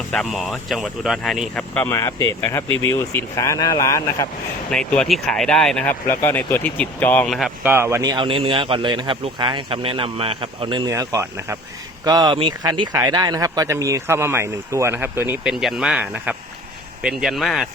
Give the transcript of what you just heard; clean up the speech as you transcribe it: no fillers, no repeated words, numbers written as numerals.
สามหมอจังหวัดอุดรธานีครับก็มาอัปเดตนะครับรีวิวสินค้าหน้าร้านนะครับ ในตัวที่ขายได้นะครับ แล้วก็ในตัวที่จิตจองนะครับ ก็วันนี้เอาเนื้อเนื้อก่อนเลยนะครับ ลูกค้าให้คำแนะนำมาครับเอาเนื้อเนื้อก่อนนะครับ ก็มีคันที่ขายได้นะครับ ก็จะมีเข้ามาใหม่หนึ่งตัวนะครับ ตัวนี้เป็นยันม่านะครับ เป็นยันม่า